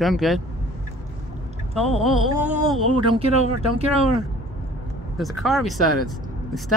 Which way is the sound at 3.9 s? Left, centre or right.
Centre.